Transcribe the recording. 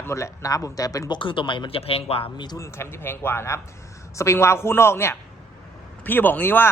หมดแหละนะครับผมแต่เป็นบล็อกเครื่องตัวใหม่มันจะแพงกว่ามีทุ่น cam ที่แพงกว่านะครับสปริงวาล์วคู่นอกเนี่ย พี่บอกงี้ว่า